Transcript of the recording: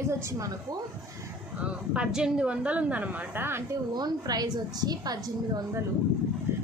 వచ్చి మనకు 1800 ఉందన్నమాట. అంటే ఓన్ ప్రైస్ వచ్చి 1800.